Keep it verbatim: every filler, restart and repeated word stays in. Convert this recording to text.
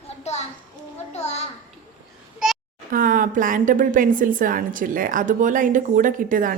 ആ പ്ലാന്റബിൾ പെൻസിൽസ് കാണിച്ചില്ലേ, അതുപോലെ അതിന്റെ കൂടെ കിട്ടിയതാണ്.